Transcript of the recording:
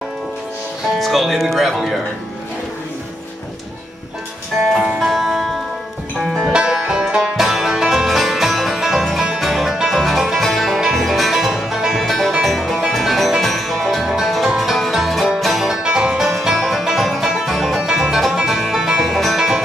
It's called In the Gravel Yard.